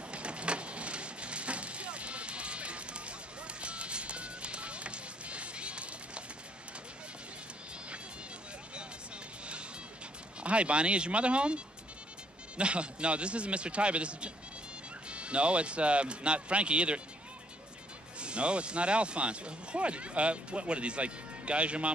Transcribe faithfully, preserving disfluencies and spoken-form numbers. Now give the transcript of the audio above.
Hi, Bonnie. Is your mother home? No, no, this isn't Mister Tiber. This is... No, it's uh, not Frankie either. No, it's not Alphonse. Who are they? Uh, what, what are these, like, guys your mom